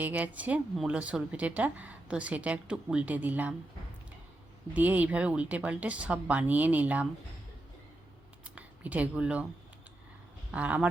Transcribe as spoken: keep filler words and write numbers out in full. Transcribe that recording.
গেছে মূলো সরু পিঠেটা, তো সেটা একটু উল্টে দিলাম। দিয়ে এইভাবে উল্টে পাল্টে সব বানিয়ে নিলাম পিঠেগুলো। আর আমার।